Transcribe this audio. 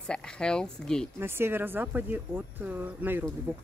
Hell's Gate. На северо-западе от Найроби.